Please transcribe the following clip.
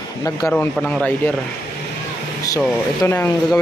Nagkaroon pa ng rider. So ito na ang gagawin.